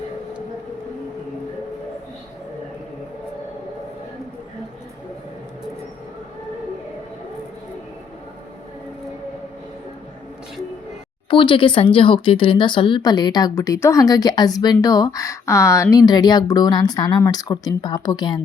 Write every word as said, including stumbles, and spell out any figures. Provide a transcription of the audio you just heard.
ಪೂಜೆಗೆ ಸಂಜೆ ಹೋಗ್ತಿದ್ರಿಂದ ಸ್ವಲ್ಪ ಲೇಟ್ ಆಗಿಬಿಟ್ಟಿತ್ತು. ಹಾಗಾಗಿ ಹಸ್ಬೆಂಡು, ನೀನು ರೆಡಿ ಆಗಿಬಿಡು, ನಾನು ಸ್ನಾನ ಮಾಡಿಸ್ಕೊಡ್ತೀನಿ ಪಾಪುಗೆ.